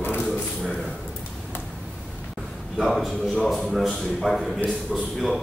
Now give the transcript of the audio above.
Organizovati smo jedan. Dapače, nažalost smo našli parkirna mjesta koja su bila.